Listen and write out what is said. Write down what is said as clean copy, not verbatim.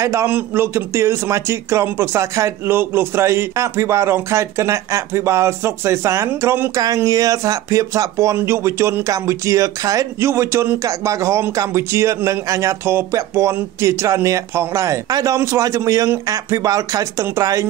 ឯកឧត្តមលោកជំទាវសមាជិកក្រុមប្រឹក្សាខេត្ត លោកស្រីអភិបាលរងខេត្ត គណៈអភិបាលស្រុកសេសាន ក្រុមការងារសហភាពសហព័ន្ធយុវជនកម្ពុជាខេត្ត យុវជនកាកបាទក្រហមកម្ពុជា និងអាជ្ញាធរពាក់ព័ន្ធជាច្រើនអ្នកផងដែរ។ ឯកឧត្តមស្វាយសំអៀង អភិបាលខេត្តស្ទឹងត្រែង។